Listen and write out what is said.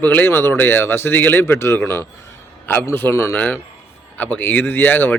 அதனுடைய வசதிகளையும் பெற்றிருக்கணும் அப்படின்னு சொன்னோன்னே, அப்போ இறுதியாக.